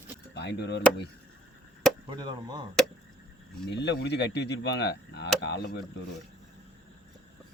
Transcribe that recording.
வாங்கிட்டு வருவார்ல போய். போயிட்டு தானம்மா. நெல்லை குடிச்சு கட்டி வச்சிருப்பாங்க. நான் காலைல போய் எடுத்துட்டு வருவார்.